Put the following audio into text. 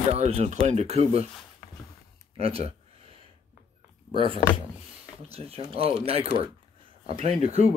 Dollars in a plane to Cuba. That's a reference from, what's that show? Oh, Night Court. A plane to Cuba.